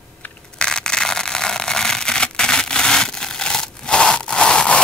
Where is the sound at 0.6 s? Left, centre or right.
Centre.